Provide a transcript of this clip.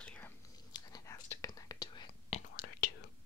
Here, and it has to connect to it in order to.